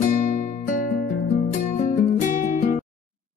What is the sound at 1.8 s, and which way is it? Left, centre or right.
Music, left.